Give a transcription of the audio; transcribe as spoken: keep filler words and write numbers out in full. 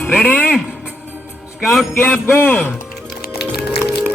Ready? Scout clap, go.